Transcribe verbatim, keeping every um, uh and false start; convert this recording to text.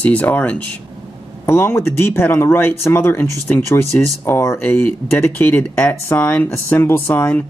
Orange. Along with the D-pad on the right, some other interesting choices are a dedicated at sign, a symbol sign,